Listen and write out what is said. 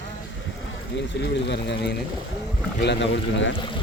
மீன் சொல்லி கொடுத்து பாருங்க. மீன் எல்லாம் தான் கொடுத்துருங்க.